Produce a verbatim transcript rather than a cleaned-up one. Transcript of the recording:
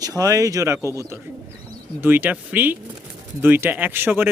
ছয় জোড়া কবুতর, দুইটা ফ্রি, দুইটা একশো করে।